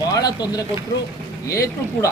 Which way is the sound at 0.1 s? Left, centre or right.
Left.